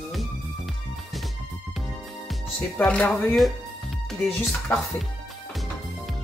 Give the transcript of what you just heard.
C'est pas merveilleux, il est juste parfait.